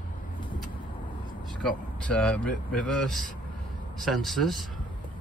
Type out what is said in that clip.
It's got reverse sensors.